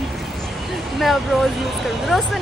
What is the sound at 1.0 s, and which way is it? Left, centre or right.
Speech, centre.